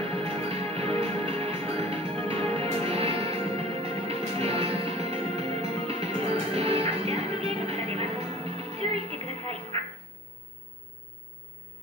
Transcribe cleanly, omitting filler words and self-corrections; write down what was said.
ジャンプゲートから出ます。注意してください。